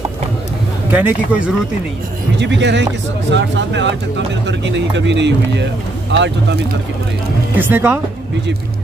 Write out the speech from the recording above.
कहने की कोई ज़रूरत ही नहीं है। बीजेपी कह रहे हैं कि 60 साल में आज तक तामीर तरक्की नहीं, कभी नहीं हुई है, आज तो तामीर तरक्की हो रही है। किसने कहा? बीजेपी।